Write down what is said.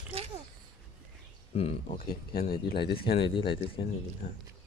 Okay, can already like this, can already like this, can already. Huh?